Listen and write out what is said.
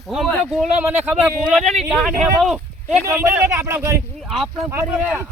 આમ તો ગોલો મને ખબર, ગોલો છે ને દાંત હે બહુ. એક નંબર. આપણા કરી. આપણે કરીએ.